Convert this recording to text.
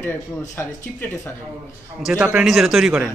কোনো শাড়ি চিপ রেটে শাড়ি, যেহেতু আপনারা নিজেরা তৈরি করেন।